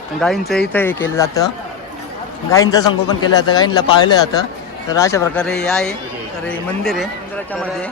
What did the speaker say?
गायींचं इथं हे केलं जातं, गायींचं संगोपन केलं जातं, गायींना पाळलं जातं. तर अशा प्रकारे हे आहे. तर हे मंदिर आहे. मंदिराच्या मध्ये.